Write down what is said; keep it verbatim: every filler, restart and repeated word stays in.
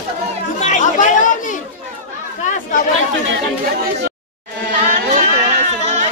Abayoni.